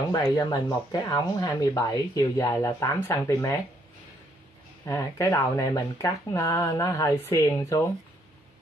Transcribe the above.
Chuẩn bị cho mình một cái ống 27, chiều dài là 8 cm. Cái đầu này mình cắt nó hơi xiên xuống.